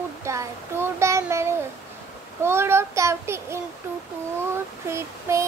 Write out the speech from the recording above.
Die. Two die many hold or cavity into two treatment.